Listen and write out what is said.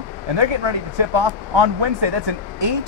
And they're getting ready to tip off on Wednesday. That's an 8